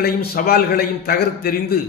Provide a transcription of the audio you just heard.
சவால்களையும் தகர்த்தெறிந்து.